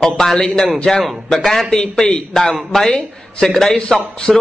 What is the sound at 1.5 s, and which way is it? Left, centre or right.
A man's voice, centre.